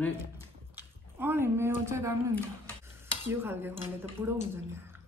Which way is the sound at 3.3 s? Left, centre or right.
Centre.